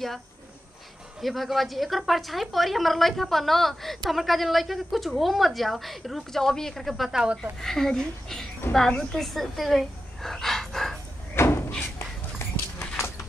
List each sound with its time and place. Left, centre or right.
1.2 s a woman's voice: centre
7.6 s a woman's voice: centre
11.3 s door: left
12.7 s horse: left